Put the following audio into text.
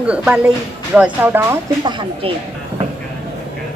Ngữ Pali, rồi sau đó chúng ta hành trì.